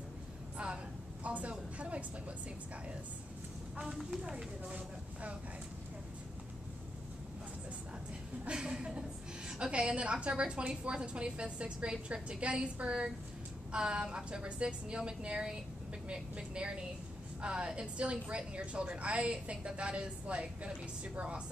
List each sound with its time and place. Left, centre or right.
1.2 s a sound: right
3.8 s speech: centre
8.5 s a woman's voice: centre